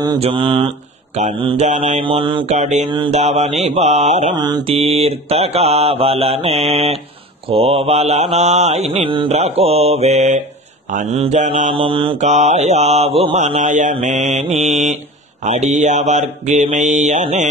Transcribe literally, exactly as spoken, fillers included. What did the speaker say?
நெஞ்சும் கஞ்சனை முன் கடிந்தவனி பாரம் தீர்த்த காவலனே கோவலனாய் நின்ற கோவே அஞ்சனமும் காயாவு மனயமேனி அடியவர்க்கு மெய்யனே.